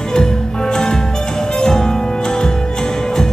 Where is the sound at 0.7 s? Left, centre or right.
Centre.